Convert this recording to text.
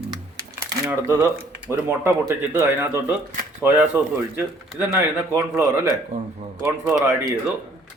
ഇനി അടുത്തത് ഒരു മുട്ട പൊട്ടിച്ചിട്ട് അതിനകത്തോട്ട് സോയാ സോസ് ഒഴിച്ച്, ഇതെന്നാ ചെയ്യുന്നത്? കോൺഫ്ലവർ അല്ലേ? Cornflour. Cornflour add ചെയ്തു.